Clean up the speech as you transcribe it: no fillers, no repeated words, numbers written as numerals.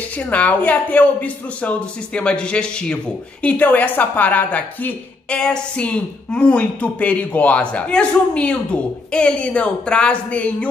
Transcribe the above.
Intestinal e até obstrução do sistema digestivo. Então essa parada aqui é sim muito perigosa. Resumindo, ele não traz nenhum